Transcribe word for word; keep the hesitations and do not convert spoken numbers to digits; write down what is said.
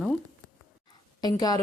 ఇంకా.